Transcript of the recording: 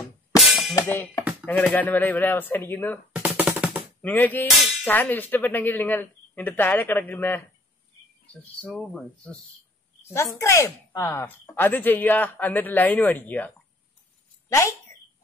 ഇന്നത്തെ ഞങ്ങളുടെ ഗാനമേള ഇവിടെ അവസാനിക്കുന്നു. നിങ്ങൾക്ക് ഈ ചാനൽ ഇഷ്ടപ്പെട്ടെങ്കിൽ നിങ്ങൾ ഇതിന്റെ താഴെ കിടക്കുന്ന സബ്സ്ക്രൈബ് അത് ചെയ്യുക, എന്നിട്ട് ലൈനും അടിക്കുക. ലൈക്ക്.